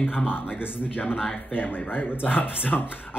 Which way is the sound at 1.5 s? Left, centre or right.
Left.